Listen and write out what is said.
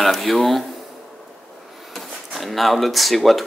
View. And now let's see what